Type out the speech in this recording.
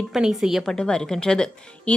விற்பனை செய்யப்பட்டு வருகின்றது.